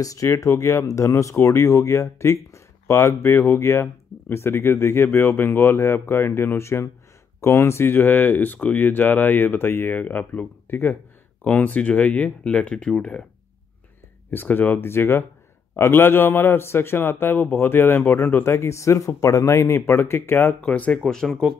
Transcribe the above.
Straight हो गया, धनुषकोडी हो गया, ठीक, पाक बे हो गया। इस तरीके से देखिए बे ऑफ बंगाल है आपका, इंडियन ओशियन, कौन सी जो है इसको ये जा रहा है ये बताइए आप लोग, ठीक है, कौन सी जो है ये लैटिट्यूड है, इसका जवाब दीजिएगा। अगला जो हमारा सेक्शन आता है वो बहुत ही ज़्यादा इंपॉर्टेंट होता है कि सिर्फ पढ़ना ही नहीं, पढ़ के क्या कैसे क्वेश्चन को।